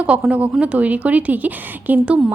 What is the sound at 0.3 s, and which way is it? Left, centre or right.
A woman's voice, right.